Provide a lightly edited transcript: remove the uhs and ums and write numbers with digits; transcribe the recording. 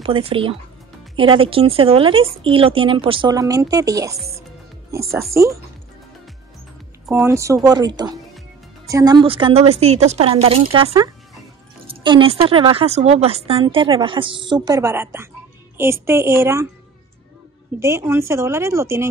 De frío. Era de 15 dólares y lo tienen por solamente 10. Es así, con su gorrito. Se andan buscando vestiditos para andar en casa. En estas rebajas hubo bastante rebajas súper barata. Este era de 11 dólares, lo tienen.